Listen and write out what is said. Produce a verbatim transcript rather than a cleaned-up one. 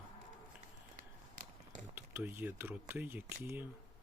Тобто є дроти, які.